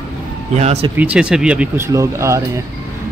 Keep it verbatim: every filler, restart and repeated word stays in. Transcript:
यहाँ से पीछे से भी अभी कुछ लोग आ रहे हैं।